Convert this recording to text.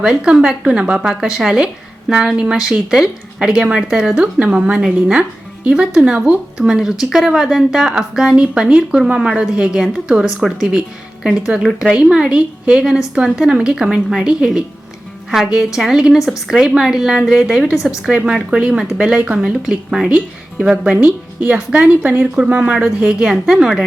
Welcome back to Nabha Pakashale. ನಾನು ನಿಮ್ಮ ಶೀತಲ್. ಅಡುಗೆ ಮಾಡ್ತಾ ಇರೋದು ನಮ್ಮಮ್ಮ ನಳಿನ. ಇವತ್ತು ನಾವು ತುಂಬಾ ರುಚಿಕರವಾದಂಥ ಅಫ್ಘಾನಿ ಪನ್ನೀರ್ ಕುರ್ಮಾ ಮಾಡೋದು ಹೇಗೆ ಅಂತ ತೋರಿಸ್ಕೊಡ್ತೀವಿ. ಖಂಡಿತವಾಗ್ಲೂ ಟ್ರೈ ಮಾಡಿ ಹೇಗನ್ನಿಸ್ತು ಅಂತ ನಮಗೆ ಕಮೆಂಟ್ ಮಾಡಿ ಹೇಳಿ. ಹಾಗೆ ಚಾನಲ್ಗಿನ್ನೂ ಸಬ್ಸ್ಕ್ರೈಬ್ ಮಾಡಿಲ್ಲ ಅಂದರೆ ದಯವಿಟ್ಟು ಸಬ್ಸ್ಕ್ರೈಬ್ ಮಾಡ್ಕೊಳ್ಳಿ ಮತ್ತು ಬೆಲ್ ಐಕಾನ್ ಮೇಲೂ ಕ್ಲಿಕ್ ಮಾಡಿ. ಇವಾಗ ಬನ್ನಿ, ಈ ಅಫ್ಘಾನಿ ಪನ್ನೀರ್ ಕುರ್ಮಾ ಮಾಡೋದು ಹೇಗೆ ಅಂತ ನೋಡೋಣ.